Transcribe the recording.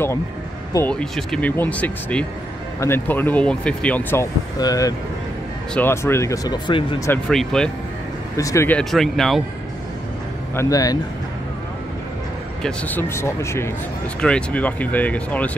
Gone, but he's just given me 160 and then put another 150 on top. So that's really good. So I've got 310 free play. We're just going to get a drink now and then get to some slot machines. It's great to be back in Vegas, honestly.